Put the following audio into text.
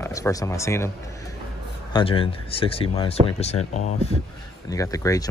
It's the first time I seen them. 160 minus 20% off. And you got the gray.